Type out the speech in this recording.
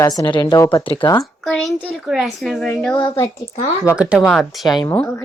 రాసిన రెండవ పత్రిక. కొరింథీయులకు రాసిన రెండవ పత్రిక. 1వ అధ్యాయము.